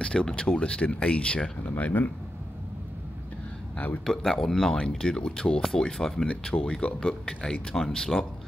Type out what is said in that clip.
Still the tallest in Asia at the moment. We've booked that online. You do a little tour, 45-minute tour. You've got to book a time slot.